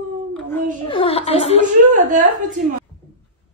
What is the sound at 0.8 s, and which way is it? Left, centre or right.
Speech, centre.